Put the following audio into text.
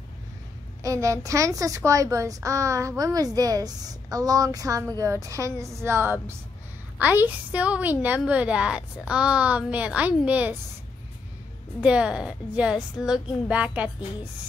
And then 10 subscribers. When was this? A long time ago. 10 subs. I still remember that. Oh man, I miss the just looking back at these.